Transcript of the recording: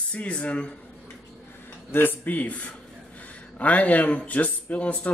Season this beef. I am just spilling stuff.